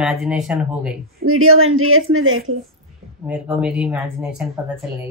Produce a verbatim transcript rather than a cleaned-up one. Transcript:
Imagination हो गई। Video बन रही है इसमें, देख लो। मेरे को मेरी इमेजिनेशन पता चल गई।